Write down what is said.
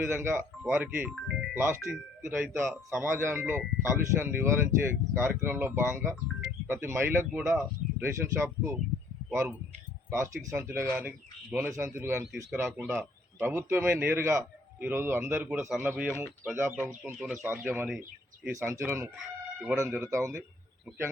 విధంగా వారికి ప్లాస్టిక్ రహిత సమాజంలో కాలుష్యాన్ని నివారించే కార్యక్రమంలో భాగంగా ప్రతి మహిళకు కూడా రేషన్ షాప్కు వారు ప్లాస్టిక్ సంచులు కానీ గోనె సంచులు కానీ తీసుకురాకుండా ప్రభుత్వమే నేరుగా ఈరోజు అందరు కూడా సన్నబియ్యము ప్రజాప్రభుత్వంతోనే సాధ్యమని ఈ సంచులను ఇవ్వడం జరుగుతూ ఉంది. ముఖ్యంగా.